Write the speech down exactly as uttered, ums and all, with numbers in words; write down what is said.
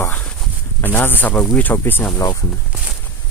Meine Nase ist aber Real Talk ein bisschen am Laufen.